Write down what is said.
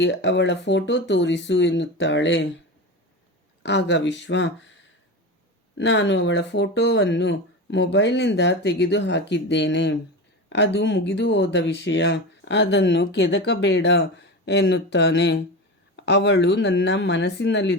ಅವಳ ಫೋಟೋ ತೋರಿಸು ಎನ್ನುತ್ತಾಳೆ. ಆಗ ವಿಶ್ವ, ನಾನು ಅವಳ ಫೋಟೋವನ್ನು ಮೊಬೈಲ್ನಿಂದ ತೆಗೆದು ಹಾಕಿದ್ದೇನೆ, ಅದು ಮುಗಿದು ಹೋದ ವಿಷಯ, ಅದನ್ನು ಕೆದಕಬೇಡ ಎನ್ನುತ್ತಾನೆ. ಅವಳು ನನ್ನ ಮನಸ್ಸಿನಲ್ಲಿ.